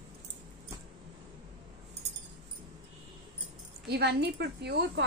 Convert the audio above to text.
ఇవన్నీ ఇప్పుడు ప్యూర్.